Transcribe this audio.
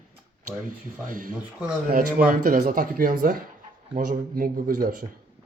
Powiem Ci fajnie. No szkoda, że nie ma. A ja ci powiem tyle, za takie pieniądze może mógłby być lepszy.